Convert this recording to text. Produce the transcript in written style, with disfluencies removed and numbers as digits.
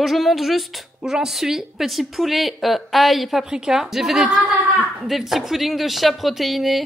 Bon, je vous montre juste où j'en suis. Petit poulet, ail, paprika. J'ai fait des petits puddings de chia protéinés.